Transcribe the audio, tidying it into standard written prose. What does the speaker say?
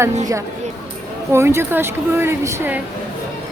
Diyeceğim. Oyuncak aşkı böyle bir şey.